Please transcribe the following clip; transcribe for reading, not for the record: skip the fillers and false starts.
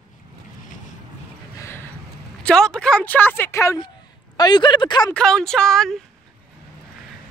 Don't become traffic cone. Are you gonna become Cone-chan?